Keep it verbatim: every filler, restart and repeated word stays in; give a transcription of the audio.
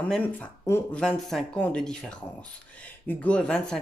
Même, enfin, ont vingt-cinq ans de différence. Hugo est vingt-cinq.